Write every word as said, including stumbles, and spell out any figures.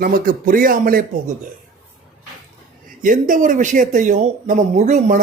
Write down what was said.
நமக்கு புரியாமலே போகுது. எந்த ஒரு விஷயத்தையும் நம்ம முழு மன.